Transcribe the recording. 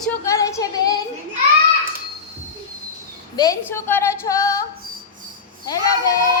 શું કરે છે બેન? બેન, શું કરો છો? હેલો બેન.